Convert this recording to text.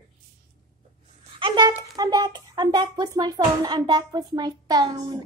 I'm back, I'm back, I'm back with my phone, I'm back with my phone.